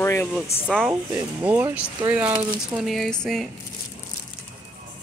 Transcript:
Bread looks soft and moist, $3.28.